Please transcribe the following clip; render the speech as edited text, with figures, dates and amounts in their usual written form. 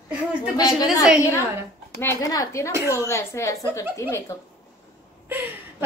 तो कुछ भी सही नहीं आ रहा। मैगन आती है ना, वो वैसे ऐसा करती है मेकअप।